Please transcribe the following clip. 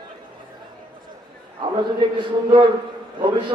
আমরা যদি একটি সুন্দর ভবিষ্যৎ।